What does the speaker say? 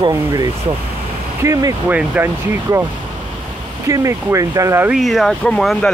Congreso. ¿Qué me cuentan, chicos? ¿Qué me cuentan la vida? ¿Cómo anda?